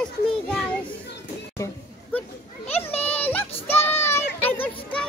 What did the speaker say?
Me guys. Good. Next time I got sky.